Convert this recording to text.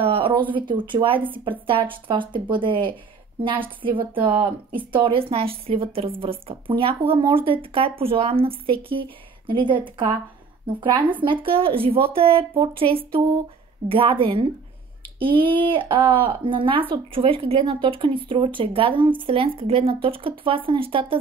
розовите очила и да си представя, че това ще бъде най-щастливата история с най-щастливата развръзка. Понякога може да е така и пожелавам на всеки, нали, да е така. Но в крайна сметка живота е по-често гаден и на нас от човешка гледна точка ни струва, че е гаден, от вселенска гледна точка това са нещата,